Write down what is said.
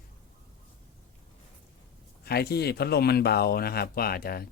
ใครที่พัดลมมันเบานะครับ ก็อาจจะ